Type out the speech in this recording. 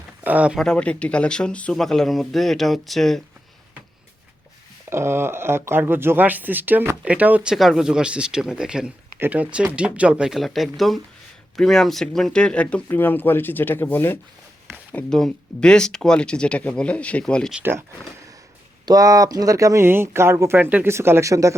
ফাটাফাটি একটি কালেকশন সুরমা কালারের মধ্যে। এটা হচ্ছে কার্গো জোগার সিস্টেম, এটা হচ্ছে কার্গো জোগার সিস্টেমে দেখেন, এটা হচ্ছে ডিপ জলপাই কালারটা, একদম প্রিমিয়াম সেগমেন্টের, একদম প্রিমিয়াম কোয়ালিটি যেটাকে বলে, একদম বেস্ট কোয়ালিটি যেটাকে বলে সেই কোয়ালিটিটা। তো আপনাদেরকে আমি কার্গো প্যান্টের কিছু কালেকশন দেখা।